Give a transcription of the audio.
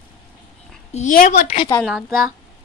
ये बहुत खतरनाक था।